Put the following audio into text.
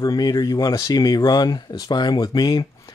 Meter you want to see me run is fine with me.